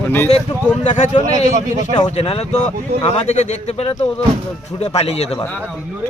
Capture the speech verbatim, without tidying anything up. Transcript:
ওকে একটু কম দেখার জন্য এই জিনিসটা হচ্ছে, নাহলে তো আমাদেরকে দেখতে পেলে তো ও তো ছুটে পালিয়ে যেতে পারতো।